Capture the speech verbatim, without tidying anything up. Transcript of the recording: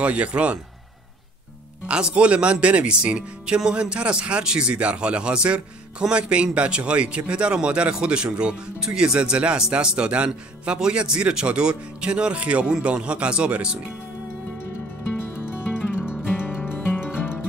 قایقران. از قول من بنویسین که مهمتر از هر چیزی در حال حاضر کمک به این بچه هایی که پدر و مادر خودشون رو توی زلزله از دست دادن و باید زیر چادر کنار خیابون به آنها غذا برسونیم.